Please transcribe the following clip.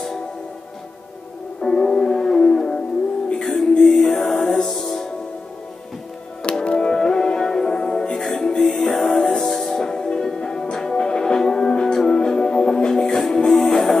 You couldn't be honest. You couldn't be honest. You couldn't be honest.